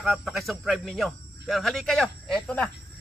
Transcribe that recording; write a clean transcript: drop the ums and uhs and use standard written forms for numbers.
Pakisubscribe ninyo. Pero halika kayo, eto na.